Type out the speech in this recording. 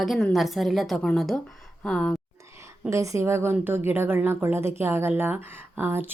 ಹಾಗೆ ನಾನು ನರ್ಸರಿಲೇ ತೊಗೊಳೋದು. ಗೈಸ್, ಇವಾಗಂತೂ ಗಿಡಗಳನ್ನ ಕೊಳ್ಳೋದಕ್ಕೆ ಆಗಲ್ಲ.